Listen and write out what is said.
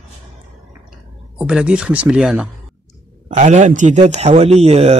وبلدية خميس مليانة، على امتداد حوالي.